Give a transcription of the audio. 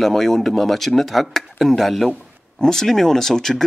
የወንድማማችነት ሐቅ እንዳለው፣ ሙስሊም የሆነ ሰው ችግር።